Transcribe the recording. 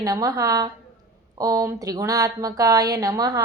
नमः. ॐ त्रिगुणात्मकाय नमः.